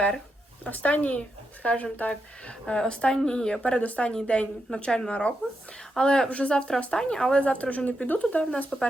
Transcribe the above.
Останній, скажімо так, останній, передостанній день навчального року. Але вже завтра останній, але завтра вже не піду туди. В нас, по-перше,